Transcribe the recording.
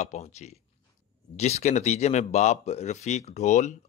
पहुंची, जिसके नतीजे में बाप रफ़ीक ढोल।